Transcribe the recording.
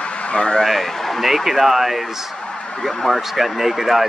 All right, naked eyes. We got Mark's got naked eyes.